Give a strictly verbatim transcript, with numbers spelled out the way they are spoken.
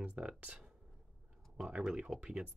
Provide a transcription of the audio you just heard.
That, well, I really hope he gets.